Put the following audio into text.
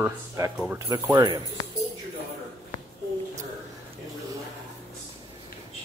Back over to the aquarium. Hold your daughter, hold her, and relax.